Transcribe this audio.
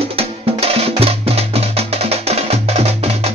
(no speech)